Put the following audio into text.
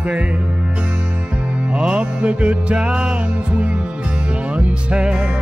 Think of the good times we once had.